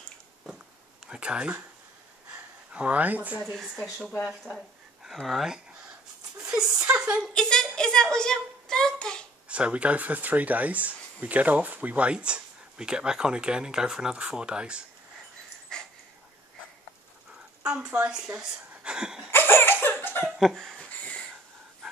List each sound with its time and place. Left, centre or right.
1.0 s speech: centre
2.7 s speech: right
4.2 s speech: centre
6.4 s a sound: centre
7.3 s a child's voice: centre
9.5 s speech: centre
15.7 s dog: centre
18.4 s speech: centre
19.3 s laughter: left
20.3 s laughter: centre
21.0 s a sound: centre